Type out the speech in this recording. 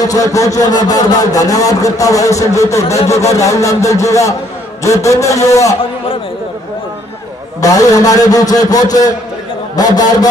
पहुंचे। मैं बार बार धन्यवाद करता हूँ भाई संजीत हुड्डा जी का, राहुल नामदेव जी का, जो दोनों युवा भाई हमारे बीच में पहुंचे। मैं बार बार।